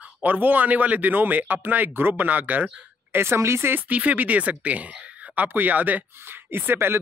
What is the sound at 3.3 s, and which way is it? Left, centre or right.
Speech, right.